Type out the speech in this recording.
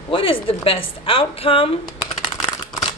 What is the best outcome?